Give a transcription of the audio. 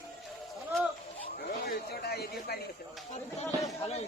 ওই চোটা এদিকে পালিয়ে গেছে।